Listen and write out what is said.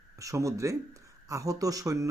সমুদ্রে আহত সৈন্য।